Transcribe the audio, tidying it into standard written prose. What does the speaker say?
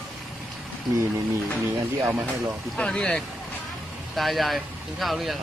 มีอันที่เอามาให้รอพี่ อ้าวนี่ไง ตายายกินข้าวหรือยัง